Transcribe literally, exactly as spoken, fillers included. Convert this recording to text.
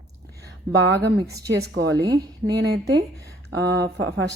బాగా మిక్స్ చేసుకోవాలి. నేనైతే ఫస్ట్.